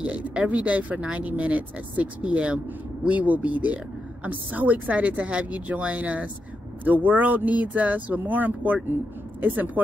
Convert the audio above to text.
Every day for 90 minutes at 6 p.m., we will be there. I'm so excited to have you join us. The world needs us, but more important, it's important.